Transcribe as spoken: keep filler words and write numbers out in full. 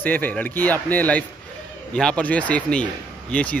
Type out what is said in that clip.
Safe है, लड़की अपने लाइफ यहाँ पर जो है सेफ़ नहीं है, ये चीज़।